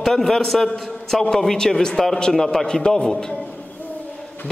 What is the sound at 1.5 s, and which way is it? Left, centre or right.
A man's voice, centre.